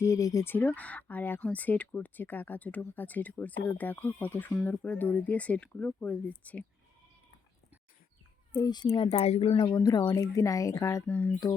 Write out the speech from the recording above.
রেখেছিল, আর এখন সেট করছে কাকা, ছোটো কাকা সেট করছে। তো দেখো কত সুন্দর করে দড়ি দিয়ে সেটগুলো করে দিচ্ছে। এই শিঙার ডাঁশগুলো না বন্ধুরা অনেক দিন আগেকার, তো।